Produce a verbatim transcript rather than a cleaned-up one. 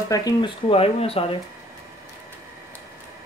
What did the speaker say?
Packing में screw आए हुए हैं सारे।